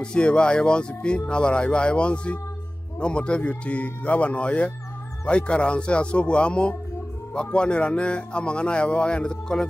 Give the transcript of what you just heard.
MCA baye bonsi pi, na abarai baye bonsi, na omodeputy gavana oye, baikaranse ase oboamo, bakwanerane amang'ana aya bagendete.